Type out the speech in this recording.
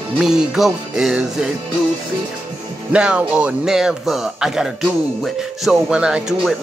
Migos? Is it Boosie? Now or never, I gotta do it. So when I do it.